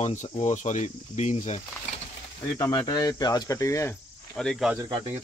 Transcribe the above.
वो sorry beans हैं, ये टमाटर है, ये प्याज कटे हुए हैं और एक गाजर काटेंगे।